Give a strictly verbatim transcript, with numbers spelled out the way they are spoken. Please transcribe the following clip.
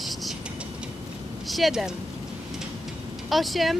Siedem, osiem.